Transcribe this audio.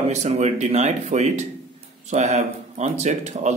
Permission were denied for it, so I have unchecked all.